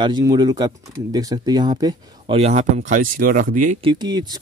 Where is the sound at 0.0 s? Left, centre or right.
Centre; by 3.7 s right.